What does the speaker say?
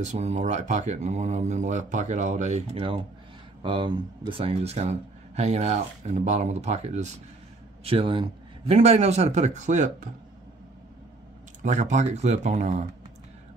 This one in my right pocket and one of them in my left pocket all day, you know. This thing just kind of hanging out in the bottom of the pocket, just chilling. If anybody knows how to put a clip, like a pocket clip on a